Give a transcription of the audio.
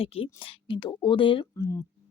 একই, কিন্তু ওদের।